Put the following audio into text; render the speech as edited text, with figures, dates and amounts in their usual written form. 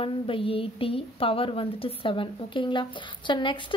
1/80 power வந்துட்டு 7. ஓகேங்களா? So next.